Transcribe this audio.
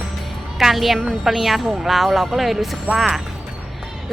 การเรียนปริญญาโทของเราเราก็เลยรู้สึกว่า